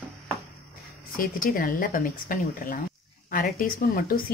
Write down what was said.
சேர்த்துட்டு இதை நல்லா இப்போ மிக்ஸ் பண்ணி விட்டுறலாம். அரை டீஸ்பூன் மட்டும்.